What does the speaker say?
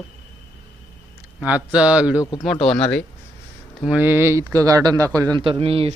आजचा व्हिडिओ खूप मोठा होणार आहे, त्यामुळे इतकं गार्डन दाखवल्यानंतर मी.